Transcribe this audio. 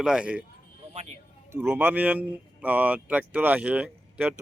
आहे. Romanian tractor आहे. त्या.